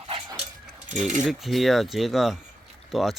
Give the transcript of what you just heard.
예, 이렇게 해야 제가 또.